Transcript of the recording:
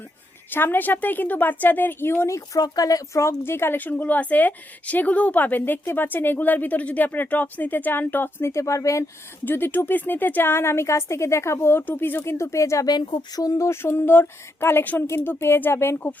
সামনের সপ্তাহে কিন্তু বাচ্চাদের ইউনিক ফ্রক যে কালেকশনগুলো আছে সেগুলোও পাবেন। দেখতে পাচ্ছেন এগুলোর ভিতরে যদি আপনারা টপস নিতে চান টপস নিতে পারবেন, যদি টু পিস নিতে চান আমি কাছ থেকে দেখাবো, টু পিসও কিন্তু পেয়ে যাবেন। খুব সুন্দর সুন্দর কালেকশন কিন্তু পেয়ে যাবেন খুব।